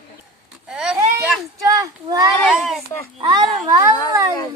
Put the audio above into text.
এই চ, আর ভালো লাগে।